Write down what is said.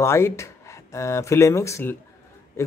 Right Fleming's.